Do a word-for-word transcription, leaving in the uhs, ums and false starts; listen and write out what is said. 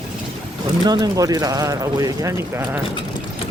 건너는 거리라 라고 얘기하니까.